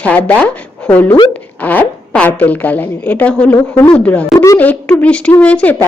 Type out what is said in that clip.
সাদা, হলুদ আর পার্পেল কালারের। এটা হলো হলুদ রং। দুদিন একটু বৃষ্টি হয়েছে।